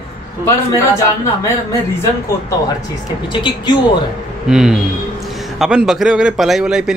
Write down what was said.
पर मेरा जानना, मैं रीजन खोजता हूँ हर चीज के पीछे कि क्यों हो रहा है। अपन बकरे वगैरह पलाई वलाई पे।